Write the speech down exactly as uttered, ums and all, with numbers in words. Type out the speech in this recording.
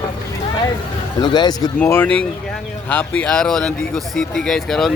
Hello guys, good morning. Happy araw ng Digos City guys karon.